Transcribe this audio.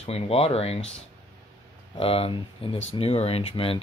Between waterings, in this new arrangement,